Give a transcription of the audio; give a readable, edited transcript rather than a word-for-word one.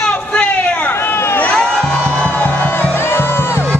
Welfare!